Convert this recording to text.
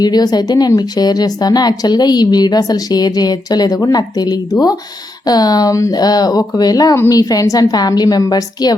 Videos అయితే నేను మీకు షేర్ చేస్తాను. యాక్చువల్గా ఈ వీడియో అసలు షేర్ చేయొచ్చో లేదో కూడా నాకు తెలియదు. ఒకవేళ మీ friends and family మెంబర్స్కి.